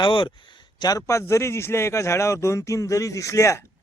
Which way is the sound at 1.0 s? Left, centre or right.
Left.